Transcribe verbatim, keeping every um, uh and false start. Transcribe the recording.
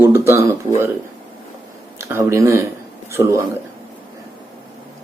போட்டு தான் அனுப்புவார் அப்படின்னு சொல்லுவாங்க.